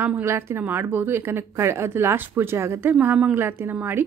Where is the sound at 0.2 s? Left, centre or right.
Right.